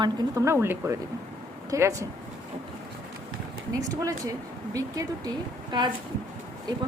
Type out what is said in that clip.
কিন্তু তোমরা উল্লেখ করে দেবে, ঠিক আছে? নেক্সট বলেছে বৃক্কের দুটি কাজ কি? এই।